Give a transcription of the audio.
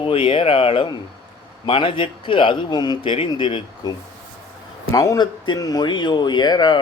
ஏராளம், மனதிற்கு அதுவும் தெரிந்திருக்கும். மௌனத்தின் மொழியோ ஏராளம்.